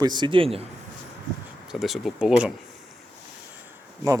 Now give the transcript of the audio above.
Сидіння. Це десь отут положимо. Надо.